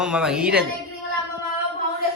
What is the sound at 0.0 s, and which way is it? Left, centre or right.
Speech, centre.